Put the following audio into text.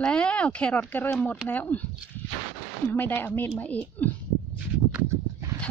แล้วแครอทก็เริ่มหมดแล้ว ไม่ได้เอามีดมาอีก